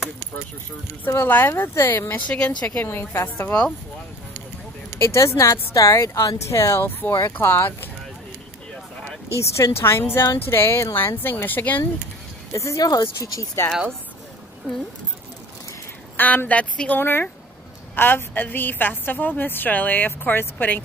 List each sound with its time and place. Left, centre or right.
1.1 s a woman's voice: left
2.2 s speech: centre
2.8 s a woman's voice: left
4.9 s speech: left
6.8 s a woman's voice: left
9.4 s a woman's voice: left
12.5 s speech: left
16.2 s a woman's voice: left
16.9 s a woman's voice: left